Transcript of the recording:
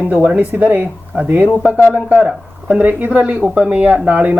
ಎಂದು ವರ್ಣಿಸಿದರೆ ಅದೇ ರೂಪಕಾಲಂಕಾರ. ಅಂದರೆ ಇದರಲ್ಲಿ ಉಪಮೇಯ ನಾಳಿನ.